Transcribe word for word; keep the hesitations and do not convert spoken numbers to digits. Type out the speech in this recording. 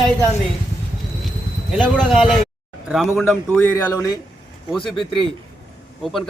అవుతుంది, ఎలా కూడా కాలే. Ramagundam two ఏరియాలోని OCB three open.